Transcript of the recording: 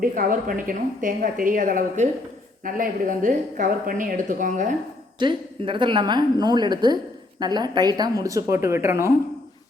இப்படி கவர் பண்ணிக்கணும். தேங்காய் தெரியாத அளவுக்கு நல்லா இப்படி வந்து கவர் பண்ணி எடுத்துக்கோங்க. இந்த இடத்துல நம்ம நூல் எடுத்து நல்லா டைட்டாக முடிச்சு போட்டு விட்டுறணும்.